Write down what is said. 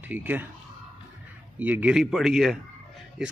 ठीक है, ये गिरी पड़ी है।